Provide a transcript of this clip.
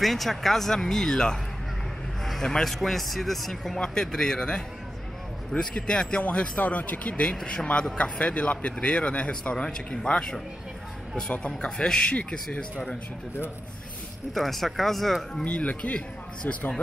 Frente à Casa Mila, é mais conhecida assim como a Pedreira, né? Por isso que tem até um restaurante aqui dentro chamado Café de la Pedreira, né? Restaurante aqui embaixo. O pessoal toma um café, é chique esse restaurante, entendeu? Então, essa Casa Mila aqui, que vocês estão vendo,